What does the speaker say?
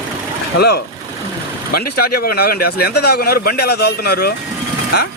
Hello, బండి start చేయకండి, ఆగండి. అసలు ఎంత తాగున్నారు? బండి ఎలా తోలుతున్నారు? ఆ?